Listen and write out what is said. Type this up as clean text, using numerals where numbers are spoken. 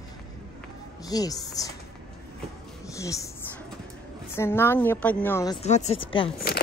Есть. Есть. Цена не поднялась. 25.